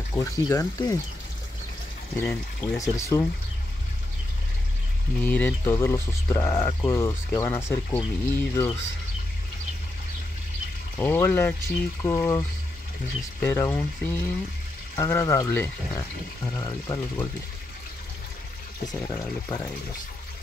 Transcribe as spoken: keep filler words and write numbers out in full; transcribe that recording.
Caracol gigante. Miren, voy a hacer zoom. Miren todos los ostrácodos que van a ser comidos. Hola chicos, les espera un fin agradable. Ah, agradable para los golpes. Desagradable para ellos.